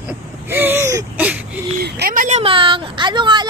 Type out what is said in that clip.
Eh malamang, ano nga.